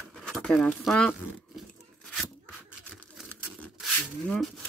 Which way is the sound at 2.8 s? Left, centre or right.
Centre.